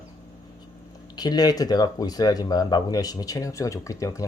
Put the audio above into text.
킬레이트 돼갖고 있어야지만 마그네슘이 체내 흡수가 좋기 때문에 그냥